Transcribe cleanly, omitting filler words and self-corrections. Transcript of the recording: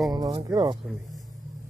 Going on? Get off of me.